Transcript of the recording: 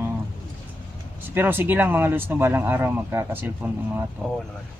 Pero sige lang mga lods, no, balang araw magkaka-cellphone ng mga to. Oo naman.